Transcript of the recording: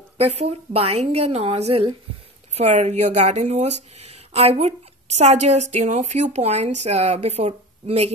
Before buying a nozzle for your garden hose, I would suggest, few points before making.